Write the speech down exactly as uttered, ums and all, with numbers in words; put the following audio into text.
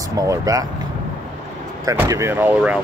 Smaller back. Kind of give you an all-around.